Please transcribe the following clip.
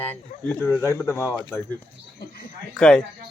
युट्यूबवर टाकलं तर मला वाट लागते. काय?